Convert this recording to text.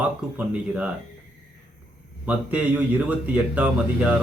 வாக்கு பண்ணுகிறார். மத்தேயு 28ஆம் அதிகாரம்.